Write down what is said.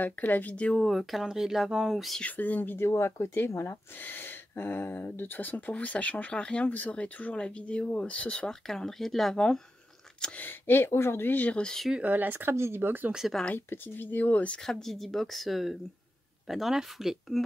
Que la vidéo calendrier de l'Avent ou si je faisais une vidéo à côté, voilà. De toute façon, pour vous, ça changera rien. Vous aurez toujours la vidéo ce soir, calendrier de l'Avent. Et aujourd'hui, j'ai reçu la Scrap Didi Box. Donc c'est pareil, petite vidéo Scrap Didi Box dans la foulée.